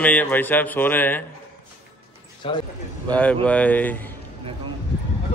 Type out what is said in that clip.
में ये भाई साहब सो रहे हैं। Bye bye.